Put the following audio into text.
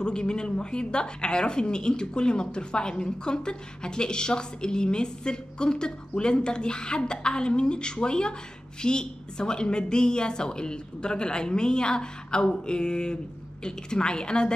تخرجي من المحيط ده. اعرفي ان انت كل ما بترفعي من قيمتك هتلاقي الشخص اللي يمثل قيمتك، ولازم تاخدي حد أعلى منك شوية في سواء المادية سواء الدرجة العلمية أو الاجتماعية. أنا ده.